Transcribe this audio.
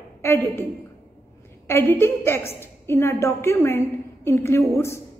Editing. Editing text in a document includes